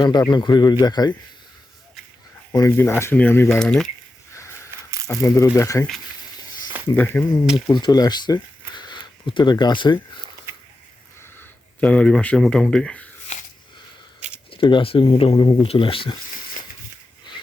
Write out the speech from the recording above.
বাগানটা আপনার ঘুরে ঘুরে দেখাই। অনেকদিন আসিনি আমি বাগানে, আপনাদেরও দেখাই। দেখেন মুকুল চলে আসছে প্রত্যেকটা গাছে। জানুয়ারি মাসে মোটামুটি প্রত্যেকটা গাছে মোটামুটি মুকুল চলে আসছে।